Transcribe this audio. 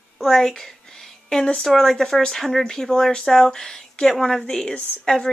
like in the store, like the first 100 people or so get one of these.